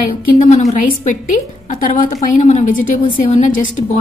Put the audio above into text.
కింద మనం రైస్ పెట్టి ఆ తర్వాత పైన మనం వెజిటేబుల్స్ ఏమన్నా జస్ట్.